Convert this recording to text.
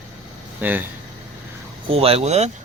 네, 그거 말고는.